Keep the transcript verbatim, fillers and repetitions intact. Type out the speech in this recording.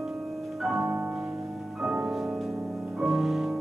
(no speech)